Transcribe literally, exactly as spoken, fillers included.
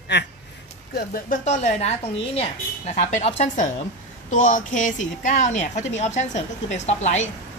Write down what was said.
อ่ะ เบื้องต้นเลยนะ ตรงนี้เนี่ยนะครับเป็นออปชันเสริมตัว เค สี่สิบเก้า เนี่ยเขาจะมีออปชันเสริมก็คือเป็น stop light.